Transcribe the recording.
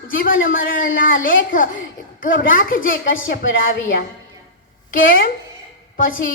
જીવન મરણના લેખ રાખજે કશ્યપ રાવિયા. કેમ? પછી.